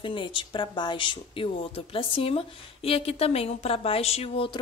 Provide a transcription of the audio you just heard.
Alfinete para baixo e o outro para cima, e aqui também um para baixo e o outro.